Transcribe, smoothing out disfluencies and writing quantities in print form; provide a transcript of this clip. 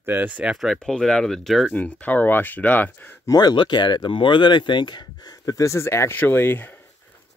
This, after I pulled it out of the dirt and power washed it off, the more I look at it, the more that I think that this is actually